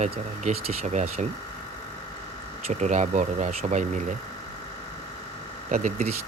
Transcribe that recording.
যারা গেস্ট হিসাবে আসেন, ছোটরা বড়রা সবাই মিলে, তাদের দৃষ্টি।